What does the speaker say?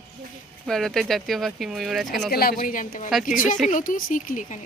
ভারতের জাতীয় পাখি ময়ূর। আজকে নতুন লাবণী জানতে পারলাম, কিছু একটা নতুন শিখলি এখানে।